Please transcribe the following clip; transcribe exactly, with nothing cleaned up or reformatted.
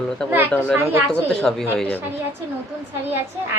তারপর ওটা হলো, এরকম করতে করতে সবই হয়ে যাবে। শাড়ি আছে, নতুন শাড়ি আছে।